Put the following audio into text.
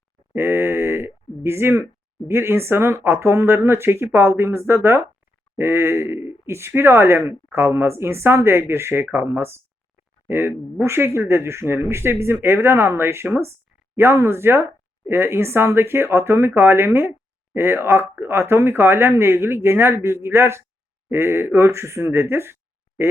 Bizim bir insanın atomlarını çekip aldığımızda da hiçbir alem kalmaz. İnsan diye bir şey kalmaz. Bu şekilde düşünelim. İşte bizim evren anlayışımız yalnızca insandaki atomik alemi, atomik alemle ilgili genel bilgiler ölçüsündedir.